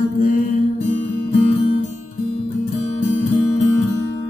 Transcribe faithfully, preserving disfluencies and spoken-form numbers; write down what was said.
There.